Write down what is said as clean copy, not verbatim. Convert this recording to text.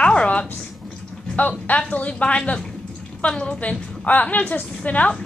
Power-ups. Oh, I have to leave behind the fun little thing. Alright, I'm gonna test this thing out.